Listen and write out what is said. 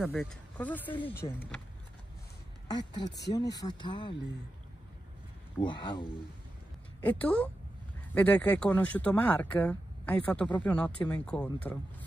Elisabeth, cosa stai leggendo? Attrazione fatale. Wow. E tu? Vedo che hai conosciuto Mark. Hai fatto proprio un ottimo incontro.